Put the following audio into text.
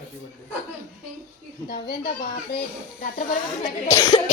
दहाव्यांदा, बापरे, रात्रभर.